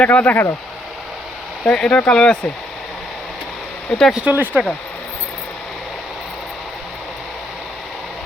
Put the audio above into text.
Colour দেখা দাও, এটার কালার আছে। এটা 140 টাকা।